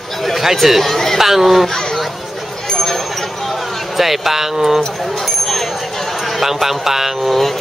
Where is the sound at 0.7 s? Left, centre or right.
Centre.